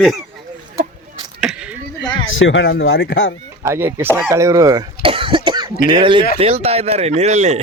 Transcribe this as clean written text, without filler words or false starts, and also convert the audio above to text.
ಶಿವಾನಂದ್ ವಾರಿಕಾರ್. ಹಾಗೆ ಕೃಷ್ಣ ಕಾಳಿಯವರು ನೀರಲ್ಲಿ ತೇಲ್ತಾ ಇದ್ದಾರೆ ನೀರಲ್ಲಿ.